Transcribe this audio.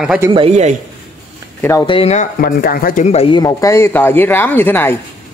Phải chuẩn bị gì? Thì đầu tiên á, mình cần phải chuẩn bị một cái tờ giấy rám như thế này.